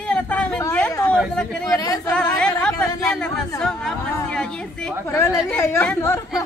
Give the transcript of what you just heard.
La estaba vendiendo, se la quería comprar a él. Ah, pues tiene razón. Ah, pues sí, allí sí. Por eso le dije yo, Norma.